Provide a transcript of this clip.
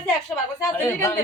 100 বার কইছে।